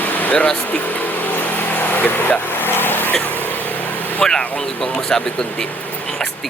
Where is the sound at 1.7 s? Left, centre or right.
Left.